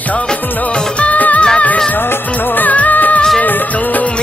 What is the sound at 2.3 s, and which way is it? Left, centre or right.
Music of bollywood, left.